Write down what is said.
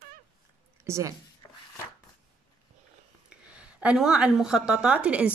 زين، أنواع المخططات.